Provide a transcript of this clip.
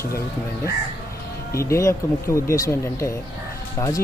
జరుగుతుందండి. ఈ డే యొక్క ముఖ్య ఉద్దేశం ఏంటంటే రాజీవ్.